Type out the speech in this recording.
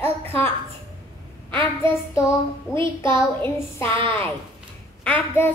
A cart. At the store, we go inside. At the